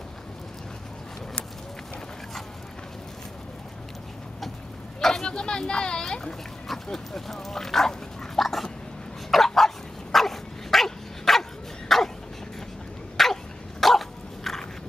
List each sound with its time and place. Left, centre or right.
5.2 s speech: centre
6.7 s speech: centre
8.4 s a sound: centre
9.3 s dog: centre
13.2 s dog: centre